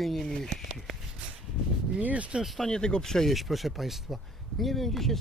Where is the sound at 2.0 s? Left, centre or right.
Right.